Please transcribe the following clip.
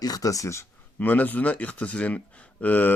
İhtasir. Müennes sözüne ihtasir. Yani.